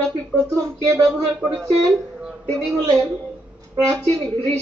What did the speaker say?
প্রথম কে ব্যবহার করেছেন? তিনি হলেন প্রাচীন গ্রিসের।